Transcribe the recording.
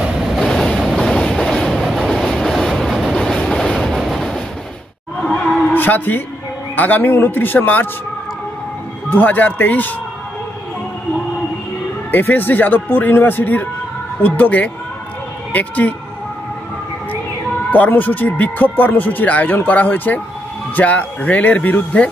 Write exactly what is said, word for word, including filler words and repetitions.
সাথী, আগামী উনত্রিশে মার্চ দু হাজার তেইশ এফএসডি যাদবপুর ইউনিভার্সিটির উদ্যোগে একটি কর্মসূচির বিক্ষোভ কর্মসূচির আয়োজন করা হয়েছে, যা রেলের বিরুদ্ধে।